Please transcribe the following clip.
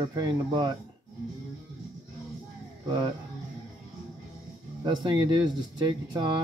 A pain in the butt. But best thing you do is just take your time.